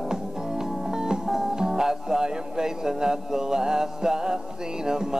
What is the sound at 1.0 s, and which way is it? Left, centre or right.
Speech, centre.